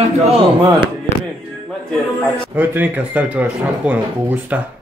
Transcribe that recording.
Kažu, mate, jebem ti, mate, Nemojte nikad staviti ovaj šampon oko usta.